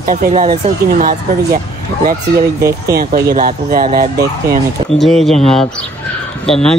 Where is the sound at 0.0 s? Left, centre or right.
Right.